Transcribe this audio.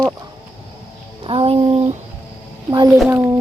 Aking mahal ng.